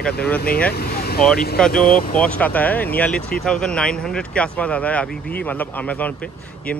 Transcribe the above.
का ज़रूरत नहीं है। और इसका जो कॉस्ट आता है नियरली 3900 के आसपास आता है अभी भी, मतलब अमेज़ोन पे। ये।